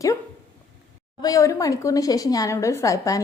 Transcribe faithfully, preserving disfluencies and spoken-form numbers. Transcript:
അപ്പോൾ ഈ ഒരു മണിക്കൂറിന് ശേഷം ഞാനിവിടെ ഒരു ഫ്രൈ പാൻ.